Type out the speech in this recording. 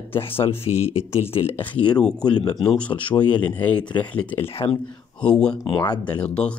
بتحصل في التلت الأخير، وكل ما بنوصل شوية لنهاية رحلة الحمل هو معدل الضغط.